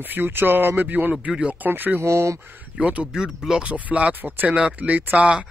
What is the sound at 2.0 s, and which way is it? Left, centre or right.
Speech, right.